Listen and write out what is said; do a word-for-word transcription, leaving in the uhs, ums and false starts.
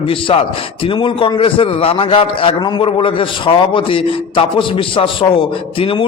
বিশ্বাস, তৃণমূল কংগ্রেসের রানাঘাট এক নম্বর ব্লকের সভাপতি তাপস বিশ্বাস সহ তৃণমূল।